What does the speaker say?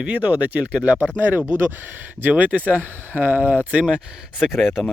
Відео, де тільки для партнерів буду ділитися цими секретами.